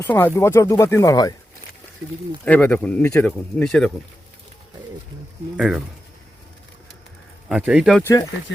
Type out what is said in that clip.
সময় 2 বছর দুবার তিনবার হয়। এবার দেখুন, নিচে দেখুন, নিচে দেখুন, এই দেখুন। আচ্ছা, এইটা হচ্ছে।